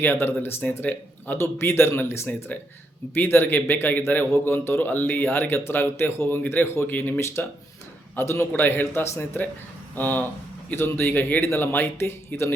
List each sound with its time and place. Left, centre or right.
0.0 s a man's voice: left
0.6 s speech: left
1.4 s a man's voice: left
4.3 s a man's voice: left
6.2 s a man's voice: left
7.2 s a man's voice: left